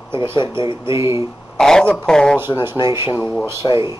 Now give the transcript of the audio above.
Like I said, all the polls in this nation will say